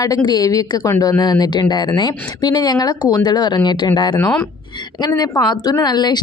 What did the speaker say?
ഗ്രേവിയൊക്കെ കൊണ്ടുവന്ന് തന്നിട്ടുണ്ടായിരുന്നേ. പിന്നെ ഞങ്ങൾ കൂന്തൽ പറഞ്ഞിട്ടുണ്ടായിരുന്നു. അങ്ങനെ പാത്തുവിന് നല്ല